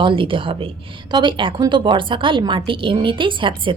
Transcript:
দিতে হবে। তবে এখন তো বর্ষাকাল, মাটি এমনিতেই স্যাঁতস্যাঁতে।